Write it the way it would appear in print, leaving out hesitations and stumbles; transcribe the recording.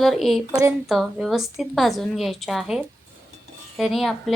येईपर्यंत व्यवस्थित भाजून घ्यायच्या आहेत. त्यांनी आपल्या.